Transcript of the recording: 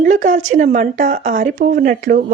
కాల్చిన మంట ఆరిపోవునట్లు.